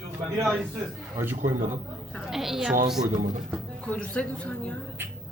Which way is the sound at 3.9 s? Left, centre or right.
Centre.